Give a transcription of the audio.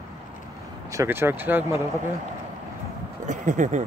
Chug a chug chug, motherfucker.